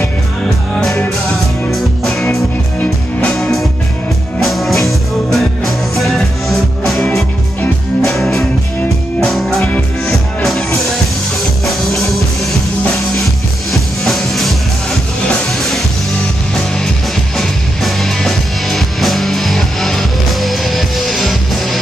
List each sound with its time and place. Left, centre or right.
0.7 s music: centre
2.8 s music: centre
3.3 s music: centre
17.4 s music: centre